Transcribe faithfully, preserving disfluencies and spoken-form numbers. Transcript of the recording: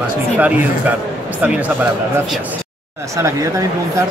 Maximizar y educar. Está bien esa palabra, gracias. Sara, quería también preguntar.